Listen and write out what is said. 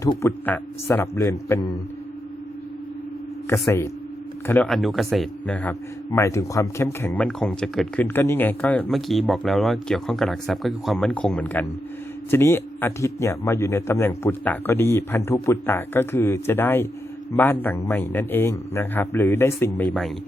ธุปุตตะสลับเรือนเป็น เกษตรเขาเรียกอนุเกษตรนะครับ หมายถึงความเข้มแข็งมั่นคงจะเกิดขึ้นก็นี่ไงก็เมื่อกี้บอกแล้วว่าเกี่ยวข้องกับหลักทรัพย์ก็คือความมั่นคงเหมือนกัน ทีนี้อาทิตย์เนี่ยมาอยู่ในตำแหน่งปุตตะก็ดี พันธุปุตตะก็คือจะได้บ้านหลังใหม่นั่นเองนะครับ หรือได้สิ่งใหม่